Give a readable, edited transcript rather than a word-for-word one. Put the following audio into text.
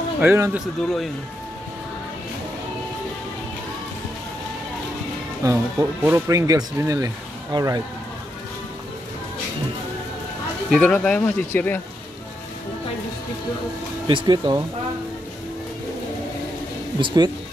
Ayun, nandun sa dulo, ayun. Oh, puro Pringles binili. Alright. Dito na tayo mga chichirya. Biscuit, oh. Biscuit.